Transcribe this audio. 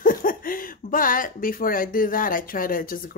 But before I do that, I try to just